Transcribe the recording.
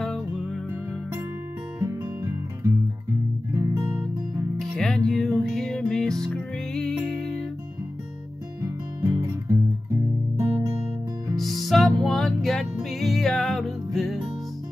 Can you hear me scream? Someone get me out of this.